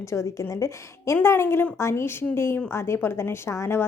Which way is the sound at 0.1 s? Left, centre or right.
Left.